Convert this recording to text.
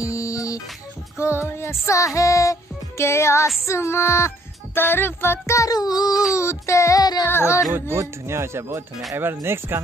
कोई ऐसा है कि आसमां तरफ करूँ तेरा। বহুত বহুত বহুত ধুনীয়া হৈছে, বহুত ধুনীয়া। এবাৰ নেক্সট গান।